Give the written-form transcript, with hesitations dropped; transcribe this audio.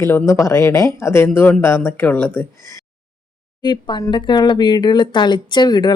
ഒന്ന് പറയണേ, അതെന്തുകൊണ്ടാന്നൊക്കെ ഉള്ളത്. ഈ പണ്ടൊക്കെയുള്ള വീടുകൾ തളിച്ച വീടുകൾ.